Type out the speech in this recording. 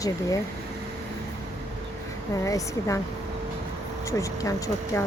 Diye. Eskiden çocukken çok geldim.